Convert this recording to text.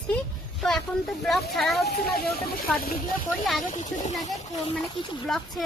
তো এখন তো ব্লগ ছাড়া হচ্ছে না, যেহেতু আমি শর্ট ভিডিও করি। আগে কিছুদিন আগে মানে কিছু ব্লগ ছেড়ে।